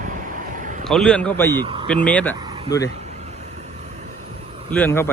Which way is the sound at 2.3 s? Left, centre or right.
Centre.